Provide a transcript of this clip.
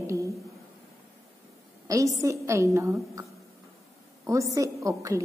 ऐ से ऐनक, ओ से ओखली।